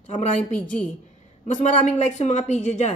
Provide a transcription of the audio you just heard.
Tsaka maraming PG. Mas maraming likes yung mga PG dyan.